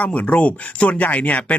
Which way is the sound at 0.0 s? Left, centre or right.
Left.